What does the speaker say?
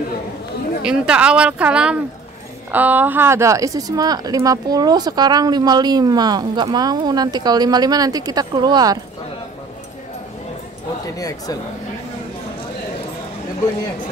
Inta awal kalam hada itu cuma 50, sekarang 55. Enggak mau nanti kalau 55 nanti kita keluar. Oke, ini XL. Ibu ini XL.